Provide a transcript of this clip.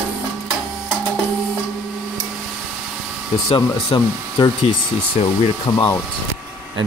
Some dirty will come out. And